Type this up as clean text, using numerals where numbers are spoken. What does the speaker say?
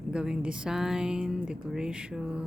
Gawing design, decoration.